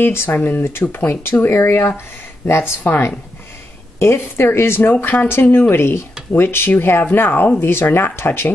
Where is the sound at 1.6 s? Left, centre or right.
Left.